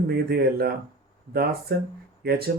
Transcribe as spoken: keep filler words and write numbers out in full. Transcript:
മീതെയല്ല, ദാസൻ യജമാ.